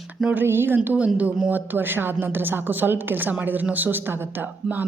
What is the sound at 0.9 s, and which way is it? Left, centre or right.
A woman's voice, right.